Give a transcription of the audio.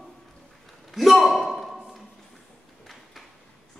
Non.